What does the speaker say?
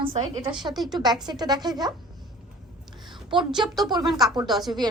Side, এটার সাথে একটু ব্যাক সাইডটা দেখাই ভাইয়া। পর্যাপ্ত পরিমাণ কাপড় দেওয়া আছে।